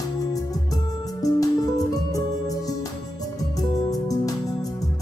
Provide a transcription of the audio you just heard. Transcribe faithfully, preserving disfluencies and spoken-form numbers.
(no speech)